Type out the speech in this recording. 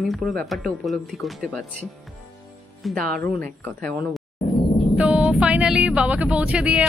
আমি পুরো ব্যাপারটা উপলব্ধি করতে পারছি। দারুণ, এক কথায় অনবদ্য। তো ফাইনালি বাবাকে পৌঁছে দিয়ে।